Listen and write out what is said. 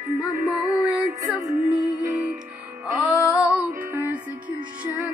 In my moments of need, oh, persecution.